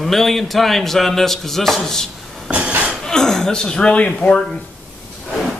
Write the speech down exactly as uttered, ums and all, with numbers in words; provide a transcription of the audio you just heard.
A million times on this, because this is this is really important.